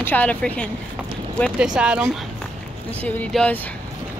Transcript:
Try to freaking whip this at him and see what he does.